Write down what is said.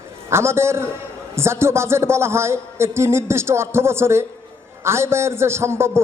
আমাদের জাতীয় বাজেট বলা হয় একটি নির্দিষ্ট অর্থ বছরে আয় ব্যয়ের যে সম্ভাব্য।